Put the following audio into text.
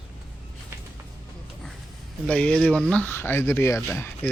ఇలా ఏది కొన్నా 5 రియాలే.